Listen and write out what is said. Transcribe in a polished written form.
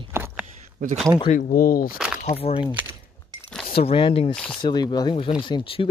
With the concrete walls covering, surrounding this facility, but I think we've only seen two